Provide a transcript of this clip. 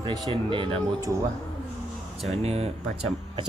Compression dia dah bocor lah. Macam mana macam.